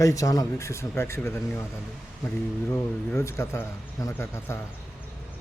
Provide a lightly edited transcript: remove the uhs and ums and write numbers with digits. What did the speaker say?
ఈ ఛానల్ వీక్షిస్తున్న ప్రేక్షకులకు ధన్యవాదాలు. మరి ఈరోజు కథ వెనక కథ.